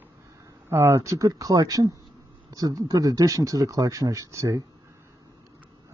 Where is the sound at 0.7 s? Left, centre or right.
Right.